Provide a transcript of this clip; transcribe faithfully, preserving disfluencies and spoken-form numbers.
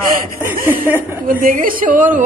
वो देखे शोर।